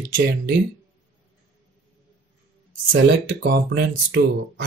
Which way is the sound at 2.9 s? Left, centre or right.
Right.